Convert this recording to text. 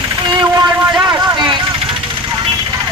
We want justice.